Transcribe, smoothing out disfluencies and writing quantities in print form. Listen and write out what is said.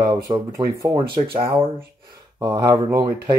hours. So between 4 and 6 hours, however long it takes.